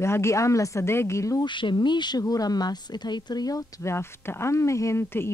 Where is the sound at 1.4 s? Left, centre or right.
Left.